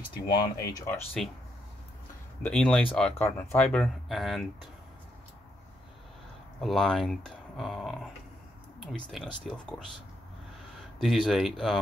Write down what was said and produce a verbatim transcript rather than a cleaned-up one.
Sixty-one H R C. The inlays are carbon fiber and lined uh, with stainless steel, of course. This is a uh,